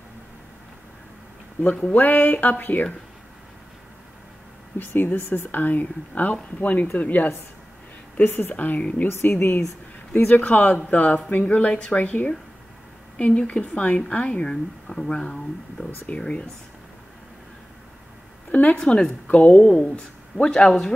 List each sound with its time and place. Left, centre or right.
1.9 s speech: left
4.7 s a woman's voice: left
9.1 s a woman's voice: left
10.2 s speech: left
13.4 s speech: left
14.5 s speech: centre
18.5 s speech: left
18.8 s speech: centre
19.2 s speech: left
20.6 s speech: centre